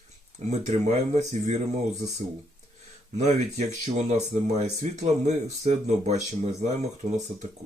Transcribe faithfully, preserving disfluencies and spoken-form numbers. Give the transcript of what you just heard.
Ми тримаємось і віримо у З С У. Навіть якщо у нас немає світла, ми все одно бачимо і знаємо, хто нас атакує.